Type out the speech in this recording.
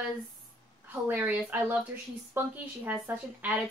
Was hilarious. I loved her. She's spunky. She has such an attitude.